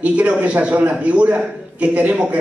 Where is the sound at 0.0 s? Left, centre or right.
Right.